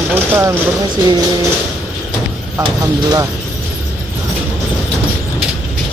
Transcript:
Punten, permisi. Alhamdulillah.